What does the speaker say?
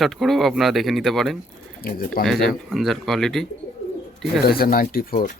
Shot করেও আপনারা দেখে নিতে পারেন। এই যে এই যে পাঞ্জার কোয়ালিটি, ঠিক আছে। এটা হচ্ছে 94।